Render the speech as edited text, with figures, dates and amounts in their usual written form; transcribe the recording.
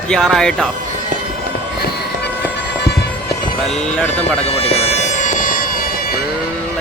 6 ആയിട്ടോ. ഇവിടെ എല്ലായിടത്തും പടക്കം പൊട്ടിക്കുന്നുണ്ട്. ഫുള്ള്.